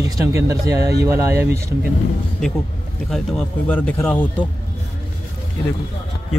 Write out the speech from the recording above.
System के अंदर से आया, ये वाला आया म्यूजिक सिस्टम के अंदर। देखो दिखा देता हूँ आपको एक बार, दिख रहा हो तो। ये देखो ये।